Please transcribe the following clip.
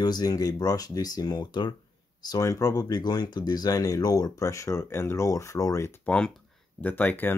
Using a brushed DC motor, so I'm probably going to design a lower pressure and lower flow rate pump that I can